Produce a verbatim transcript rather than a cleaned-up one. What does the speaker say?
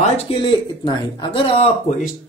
आज के लिए इतना ही। अगर आपको इस।